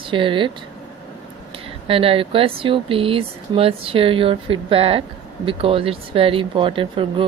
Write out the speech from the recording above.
Share it. And I request you, please must share your feedback because it's very important for